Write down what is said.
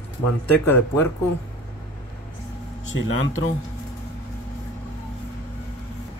Manteca de puerco, cilantro.